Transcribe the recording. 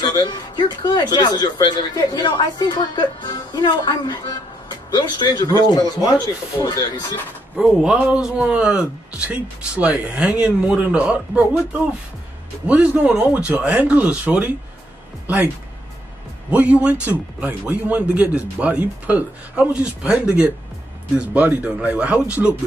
Then? You're good. yeah. So This is your friend, everything? You know, I think we're good. You know, I'm a little stranger because when I was watching from over there, he seemed. Bro, why was one of the cheeks like hanging more than the other? Bro, what is going on with your angles, shorty? Like, where you went to? Like, where you went to get this body? You put how much you spend to get this body done? Like, how would you look?